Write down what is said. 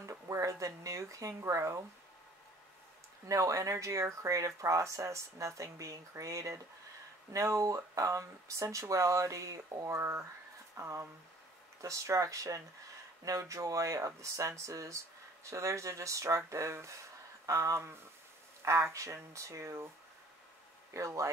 Where the new can grow. No energy or creative process, nothing being created. No sensuality or destruction, no joy of the senses. So there's a destructive action to your life.